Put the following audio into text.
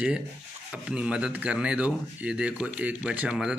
अपनी मदद करने दो। ये देखो, एक बच्चा मदद।